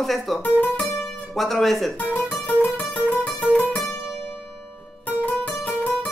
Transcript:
Esto 4 veces.